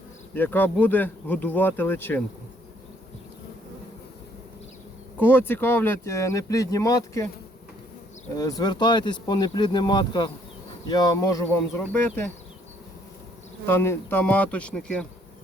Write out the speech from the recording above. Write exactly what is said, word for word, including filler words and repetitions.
Яка буде годувати личинку. Кого цікавлять е, неплідні матки, е, звертайтесь по неплідним матках, я можу вам зробити та, не- та маточники.